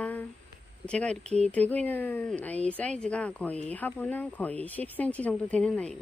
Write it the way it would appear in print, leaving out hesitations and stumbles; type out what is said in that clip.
제가 이렇게 들고 있는 아이 사이즈가 거의 화분은 거의 10cm 정도 되는 아이고요.